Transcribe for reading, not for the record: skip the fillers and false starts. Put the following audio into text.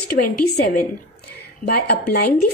27. By applying the